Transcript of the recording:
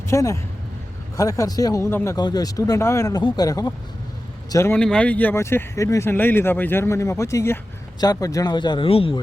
છે ને ખરેખર છે, હું તમને કહું છું, સ્ટુડન્ટ આવે ને એટલે શું કરે ખબર? જર્મનીમાં આવી ગયા પછી એડમિશન લઈ લીધા, પછી જર્મનીમાં પહોંચી ગયા, ચાર પાંચ જણા વચારે રૂમ હોય.